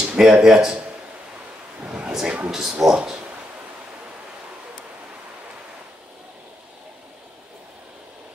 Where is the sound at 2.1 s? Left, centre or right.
Centre.